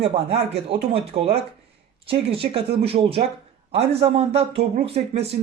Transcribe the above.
Yapan herkes otomatik olarak çekilişe katılmış olacak. Aynı zamanda topluluk sekmesinde